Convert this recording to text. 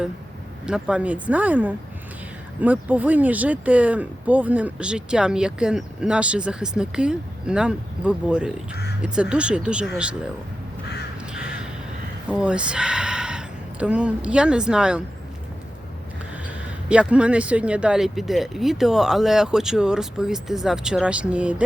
На пам'ять знаємо. Ми повинні жити повним життям, яке наші захисники нам виборюють. І це дуже і дуже важливо. Ось. Тому я не знаю, як в мене сьогодні далі піде відео, але я хочу розповісти за вчорашній день.